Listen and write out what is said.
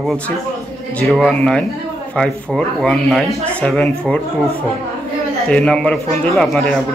বলছি 01954197424। তো এই নাম্বারে ফোন দিলে আপনার এই।